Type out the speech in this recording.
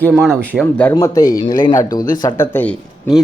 முக்கியமான விஷயம் தர்மத்தை நிலைநாட்டுவது, சட்டத்தை.